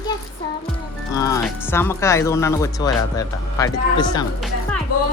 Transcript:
ആ, എക്സാമൊക്കെ ആയതുകൊണ്ടാണ് കൊച്ചു വരാത്തത് കേട്ടാ. പഠിപ്പിച്ചാണ്.